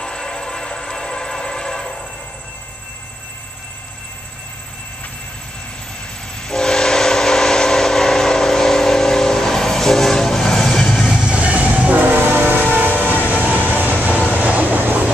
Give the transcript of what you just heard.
(no speech)